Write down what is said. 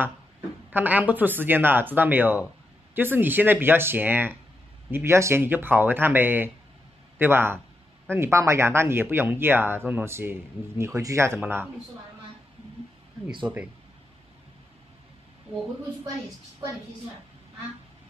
他们安不出时间的，知道没有？就是你现在比较闲，你比较闲你就跑一趟呗，对吧？那你爸妈养大你也不容易啊，这种东西，你回去一下怎么了？你说完了吗？那你说呗。我回不去关你屁事啊！